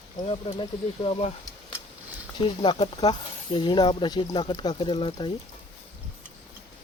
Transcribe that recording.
હવે આપણે નાખી દઈશું આમાં ચીઝના કટકા, જે ઝીણા આપણે ચીઝના કટકા કરેલા હતા એ.